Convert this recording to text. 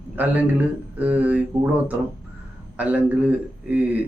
അല്ലെങ്കിൽ ഈ കൂടോത്രം, അല്ലെങ്കിൽ ഈ